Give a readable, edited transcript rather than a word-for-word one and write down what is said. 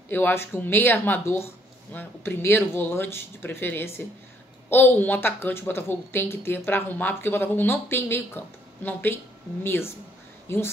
Eu acho que um meio armador, né, o primeiro volante de preferência, ou um atacante o Botafogo tem que ter para arrumar, porque o Botafogo não tem meio campo, não tem mesmo. E um